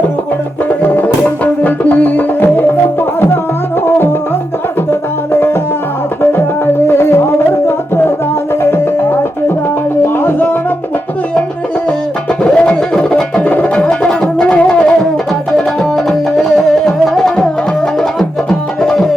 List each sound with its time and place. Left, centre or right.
0.8 s music: left
3.8 s music: left
6.8 s music: left
8.6 s music: left
12.4 s music: centre
13.4 s music: left
15.5 s music: centre
18.8 s music: centre